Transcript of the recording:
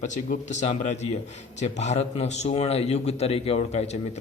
પછી ગુપ્ત સામ્રાજ્ય, જે ભારતનો સુવર્ણ યુગ તરીકે ઓળખાય છે મિત્રો.